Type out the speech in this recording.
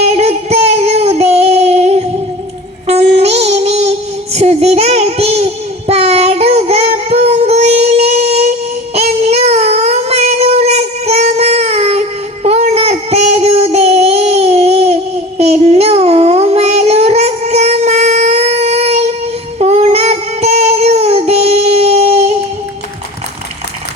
കെടുത്തരുതേ. ഒന്നിനി ശ്രുതി താഴ്ത്തി പാടുക പൂങ്കുയിലേ, എന്നോ മലുറക്കമായി ഉണർത്തരുതേ, എന്നോ മലുറക്കമായി ഉണർത്തരുതേ.